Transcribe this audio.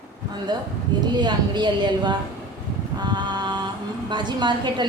ಒಂದು ಇರಲಿ ಅಂಗಡಿಯಲ್ಲಿ ಅಲ್ವಾ. ಬಾಜಿ ಮಾರ್ಕೆಟಲ್ಲಿ.